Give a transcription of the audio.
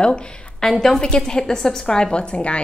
And don't forget to hit the subscribe button, guys.